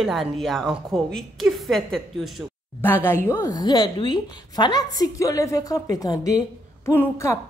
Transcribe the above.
Lane a ankò wi ki fè tèt yo cho. Bagay yo rèd wi, fanatik yo leve kanpe tande pou nou ka.